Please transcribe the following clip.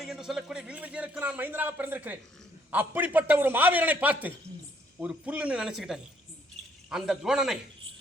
என்று சொல்லக்கூடிய வில்விஜயனுக்கு நான் மைந்தனாக பிறந்திருக்கிறேன். அப்படிப்பட்ட ஒரு மாவீரனை பார்த்து ஒரு புல்லுன்னு நினைச்சுக்கிட்டேன். அந்த துரோணனை.